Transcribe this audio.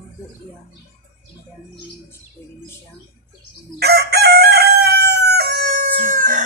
Yan. Madami na yan siya. Pwede na siyang kukunan.